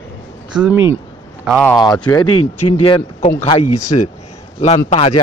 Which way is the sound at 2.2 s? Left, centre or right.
Left.